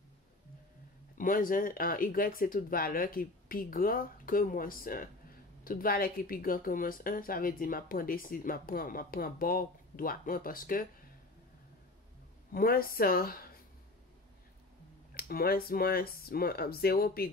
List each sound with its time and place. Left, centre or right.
1.1 s speech: left
12.5 s speech: left
15.1 s speech: left